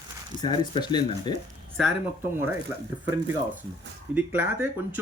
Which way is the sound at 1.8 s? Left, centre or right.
Centre.